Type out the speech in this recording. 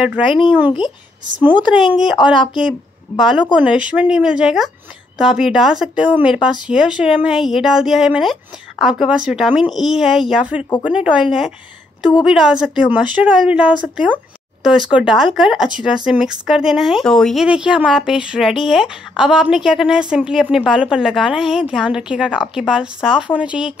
Dry नहीं होंगी, smooth रहेंगे और आपके बालों को नरिशमेंट भी मिल जाएगा। तो आप ये डाल सकते हो। मेरे पास हेयर सीरम है, ये डाल दिया है मैंने। आपके पास विटामिन ई है या फिर कोकोनट ऑयल है तो वो भी डाल सकते हो, मस्टर्ड ऑयल भी डाल सकते हो। तो इसको डालकर अच्छी तरह से मिक्स कर देना है। तो ये देखिए हमारा पेस्ट रेडी है। अब आपने क्या करना है, सिंपली अपने बालों पर लगाना है। ध्यान रखिएगा कि आपके बाल साफ होने चाहिए।